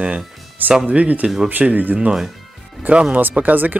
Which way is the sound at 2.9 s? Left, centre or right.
Right.